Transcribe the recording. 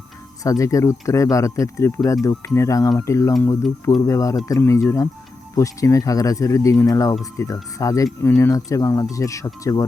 সাজেকের উত্তরে ভারতের ত্রিপুরা, দক্ষিণে রাঙামাটির লংগদু, পূর্বে ভারতের মিজোরাম, পশ্চিমে খাগড়াছড়ির দীঘিনালা অবস্থিত। সাজেক ইউনিয়ন হচ্ছে বাংলাদেশের সবচেয়ে বড়।